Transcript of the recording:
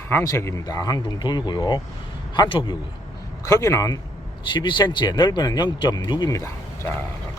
항색입니다. 항중두이고요. 한촉이고요. 크기는 12cm, 넓이는 0.6입니다. 자,